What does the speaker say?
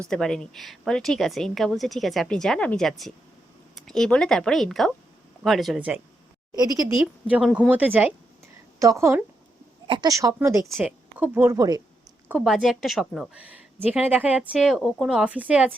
বুঝতে পারেনি। বলে ঠিক আছে, ইনকা বলছে ঠিক আছে আপনি যান, আমি যাচ্ছি। এই বলে তারপরে ইনকাও ঘরে চলে যায়। এদিকে দীপ যখন ঘুমোতে যায় তখন একটা স্বপ্ন দেখছে, খুব ভোর ভোরে, খুব বাজে একটা স্বপ্ন, যেখানে দেখা যাচ্ছে ও কোনো অফিসে আছে।